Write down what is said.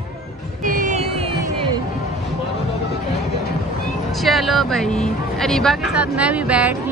चलो भाई, अरीबा के साथ मैं भी बैठ।